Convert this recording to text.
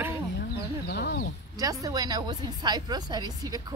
Yeah, wow. Just when I was in Cyprus, I received a call.